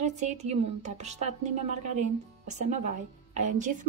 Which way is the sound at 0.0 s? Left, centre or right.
Centre.